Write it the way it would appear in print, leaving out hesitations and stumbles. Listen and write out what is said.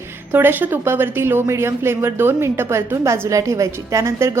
थोड्याशा तुपावरती low medium फ्लेमवर 2 मिनिटं परतून बाजूला ठेवायची. त्यानंतर.